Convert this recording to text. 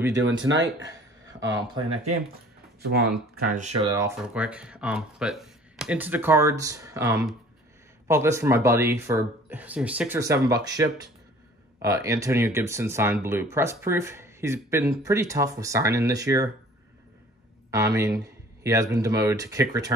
Be doing tonight, playing that game. Just want to kind of show that off real quick. But into the cards, bought this for my buddy for $6 or $7 shipped. Antonio Gibson signed blue press proof. He's been pretty tough with signing this year. I mean, he has been demoted to kick return.